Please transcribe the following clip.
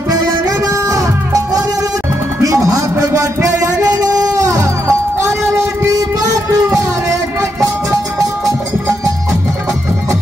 अंगना, अरे रोटी भात बाटे अंगना, अरे रोटी बाटुआरे।